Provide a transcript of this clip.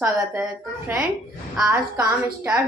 स्वागत है। तो फ्रेंड, आज काम स्टार्ट।